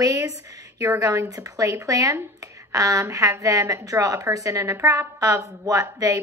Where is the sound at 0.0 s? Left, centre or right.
Right.